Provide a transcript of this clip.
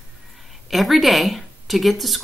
Every day to get to school.